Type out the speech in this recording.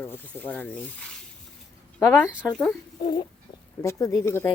কিছু করার নেই। বাবা সর তো, দেখ তো দিদি কোথায়।